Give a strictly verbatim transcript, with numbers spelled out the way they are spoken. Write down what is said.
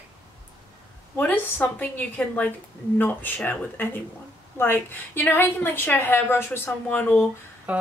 What is something you can like not share with anyone? Like, you know how you can like share a hairbrush with someone or